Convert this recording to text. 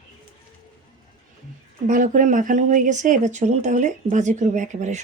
ভালো করে মাখানো হয়ে গেছে। এবার চলুন তাহলে ভাজি করবো একেবারে।